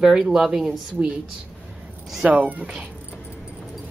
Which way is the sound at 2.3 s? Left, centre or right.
Right.